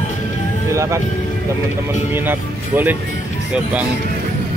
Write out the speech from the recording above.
Silakan teman-teman minat boleh ke Bang.